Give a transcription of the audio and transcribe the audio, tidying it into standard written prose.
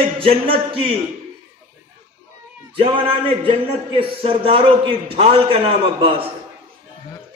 जन्नत की, जवानाने जन्नत के सरदारों की ढाल का नाम अब्बास है।